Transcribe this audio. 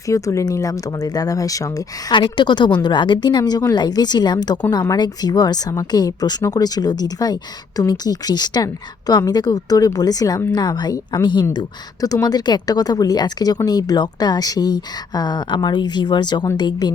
তুলে নিলাম তোমাদের দাদাভাইয়ের সঙ্গে। আরেকটা কথা বন্ধুরা, আগের দিন আমি যখন লাইভে ছিলাম তখন আমার এক ভিউয়ার্স আমাকে প্রশ্ন করেছিল, দিদিভাই তুমি কি খ্রিস্টান? তো আমি তাকে উত্তরে বলেছিলাম, না ভাই, আমি হিন্দু। তো তোমাদেরকে একটা কথা বলি, আজকে যখন এই ব্লগটা সেই আমার ওই ভিউয়ার্স যখন দেখবেন।